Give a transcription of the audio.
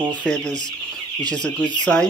Feathers, which is a good sign.